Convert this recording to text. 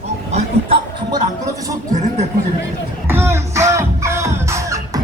아니, 딱 한 번 안 끌어주셔도 되는데, 굳이 이렇게. 윤석열!